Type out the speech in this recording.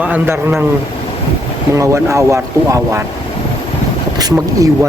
Maandar ng mga 1 hour, 2 hour. Tapos mag-iwan.